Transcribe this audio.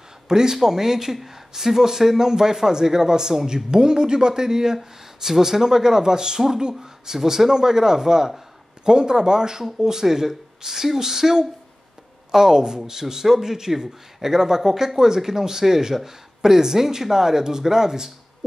Principalmente se você não vai fazer gravação de bumbo de bateria, se você não vai gravar surdo, se você não vai gravar contrabaixo, ou seja, se o seu alvo, se o seu objetivo é gravar qualquer coisa que não seja presente na área dos graves,